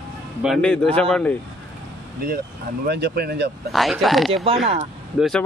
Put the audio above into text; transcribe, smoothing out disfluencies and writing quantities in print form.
బండి, దోశ బండి. నువ్వేం చెప్పు, నేను చెప్తా. చెప్పానా? దోశ.